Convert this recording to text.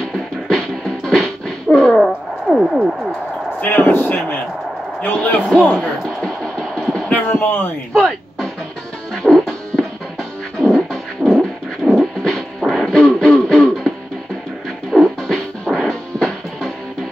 Damn it, Sandman. You'll live longer. Never mind. Fight!